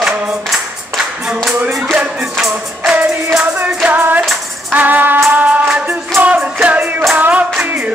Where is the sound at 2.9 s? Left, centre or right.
Right.